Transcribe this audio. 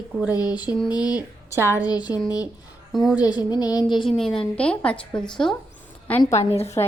కూర చేసింది, చారు చేసింది, మూడు చేసింది. నేను చేసింది ఏంటంటే పచ్చిపులుసు అండ్ పన్నీర్ ఫ్రై.